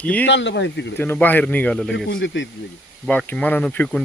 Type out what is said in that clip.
की चाललं बाहेर तिकडे. त्यानं बाहेर निघालं लगेच. फेकून देता येते लगेच. बाकी मनानं फेकून.